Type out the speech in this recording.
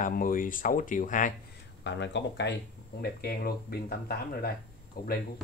16 triệu 2. Và mình có một cây cũng đẹp keng luôn, pin 88 ở đây, cũng lên cũng.